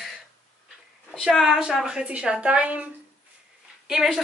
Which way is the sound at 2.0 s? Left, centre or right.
Right.